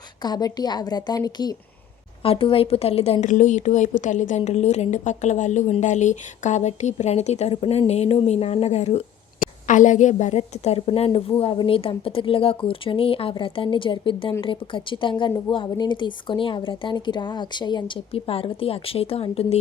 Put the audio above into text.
కాబట్టి ఆ వ్రతానికి అటువైపు తల్లిదండ్రులు, ఇటువైపు తల్లిదండ్రులు, రెండు పక్కల వాళ్ళు ఉండాలి. కాబట్టి ప్రణతి తరపున నేను, మీ నాన్నగారు, అలాగే భరత్ తరపున నువ్వు అవని దంపతులుగా కూర్చొని ఆ వ్రతాన్ని జరిపిద్దాం. రేపు ఖచ్చితంగా నువ్వు అవనిని తీసుకొని ఆ వ్రతానికి రా అక్షయ్ అని చెప్పి పార్వతి అక్షయ్తో అంటుంది.